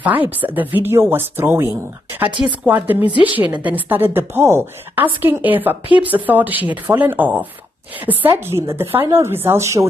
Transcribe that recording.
Vibes the video was throwing. Tsquad, the musician, then started the poll, asking if peeps thought she had fallen off. Sadly, the final results show